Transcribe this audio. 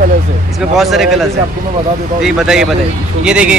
Colours है। इसमें बहुत सारे कलर्स हैं। आपको मैं बता देता हूँ। जी बताइए बताइए। ये देखिए।